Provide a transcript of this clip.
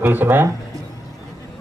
बीच में।